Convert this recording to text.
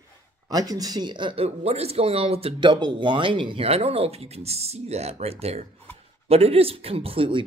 I can see what is going on with the double lining here. I don't know if you can see that right there, but it is completely